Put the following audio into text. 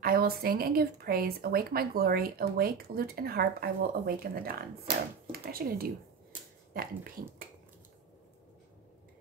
I will sing and give praise. Awake my glory. Awake lute and harp. I will awaken the dawn. So I'm actually going to do that in pink.